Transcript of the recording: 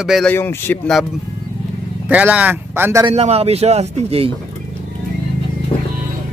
Bella yung ship knob. Teka lang ah, paanda rin lang mga kabisyo as TJ.